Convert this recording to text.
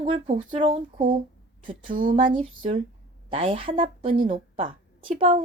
둥글 복스러운 코, 두툼한 입술, 나의 하나뿐인 오빠, 티바우.